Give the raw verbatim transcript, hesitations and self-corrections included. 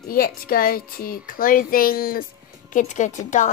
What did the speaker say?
You get to go to clothings, you get to go to dance.